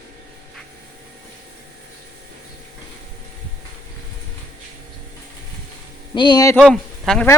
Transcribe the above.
นี่ไงธงถังแฟบ